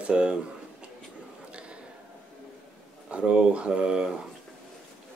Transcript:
Hrou.